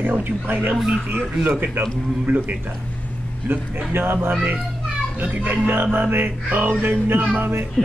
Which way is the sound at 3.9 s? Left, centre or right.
Right.